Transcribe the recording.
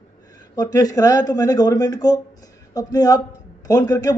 और टेस्ट कराया तो मैंने गवर्नमेंट को अपने आप फ़ोन करके।